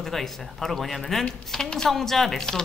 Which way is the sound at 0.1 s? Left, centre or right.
Centre.